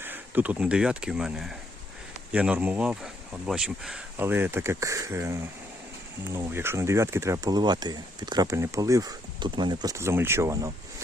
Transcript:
Тут от на дев'ятки в мене я нормував, от бачимо, але так як ну, якщо на дев'ятки, треба поливати під крапельний полив, тут в мене просто замульчовано.